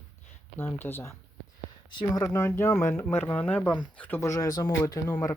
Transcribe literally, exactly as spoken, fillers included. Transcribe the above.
На М Т З. Всім гарного дня, мирного неба. Хто бажає замовити, номер.